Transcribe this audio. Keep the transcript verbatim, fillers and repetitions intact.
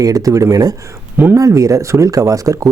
எடுத்துவிடும் என முன்னாள் வீரர் சுனில் கவாஸ்கர்.